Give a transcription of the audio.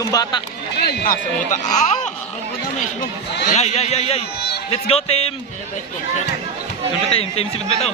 Yung bata. Ah, sa uta. Ah! Yay, yay, yay, yay. Let's go, team! Ano team? Team si Beto.